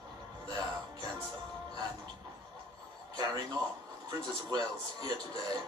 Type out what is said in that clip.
Their cancer and carrying on. And the Princess of Wales here today.